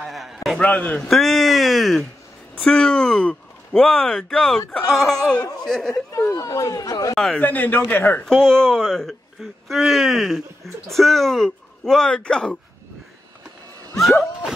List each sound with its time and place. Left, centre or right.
0.0 s a sound: centre
0.6 s speech: centre
1.0 s speech: centre
2.5 s speech: centre
6.3 s speech: left
7.3 s a man's voice: centre
8.3 s speech: centre